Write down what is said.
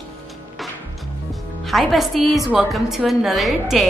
Hi besties, welcome to another day.